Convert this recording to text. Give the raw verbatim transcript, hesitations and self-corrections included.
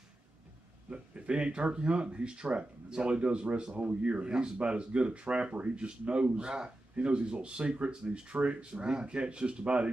If he ain't turkey hunting, he's trapping. That's Yeah. all he does the rest of the whole year. Yeah. He's about as good a trapper. He just knows Right. he knows these little secrets and these tricks, and he Right. can catch just about.